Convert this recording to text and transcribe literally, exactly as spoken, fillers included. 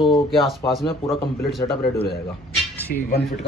के आसपास में पूरा complete setup ready हो जाएगा। ठीक है। वन फीट का।